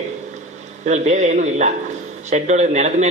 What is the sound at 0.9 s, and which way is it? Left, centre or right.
A man's voice, right.